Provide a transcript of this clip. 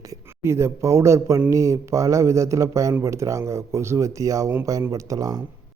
இதை பவுடர் பண்ணி பல விதத்தில் பயன்படுத்துகிறாங்க. கொசுவத்தியாகவும் பயன்படுத்தலாம்.